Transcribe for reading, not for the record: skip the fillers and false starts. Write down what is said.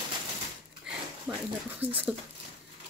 Mahal na rosas.